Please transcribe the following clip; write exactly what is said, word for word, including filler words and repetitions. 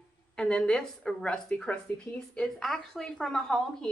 And then this rusty crusty piece is actually from a home here.